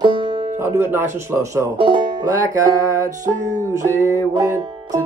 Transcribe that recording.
So I'll do it nice and slow. So, Black-eyed Susie went to